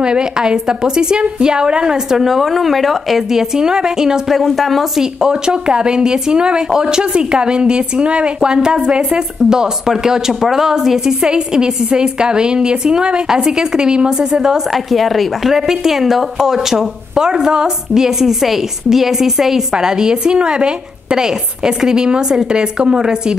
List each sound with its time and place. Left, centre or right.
0.0 s a woman's voice: right; by 5.0 s centre
5.0 s a woman's voice: centre
14.7 s a woman's voice: centre
15.5 s a woman's voice: centre